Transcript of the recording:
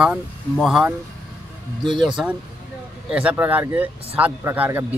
मोहन, द्विजसन, ऐसा प्रकार के 7 प्रकार का।